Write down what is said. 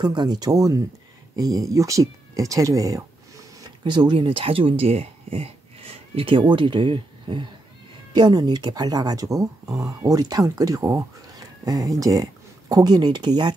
건강에 좋은 육식 재료예요. 그래서 우리는 자주 이제 이렇게 오리를 뼈는 이렇게 발라가지고 오리탕을 끓이고 이제 고기는 이렇게.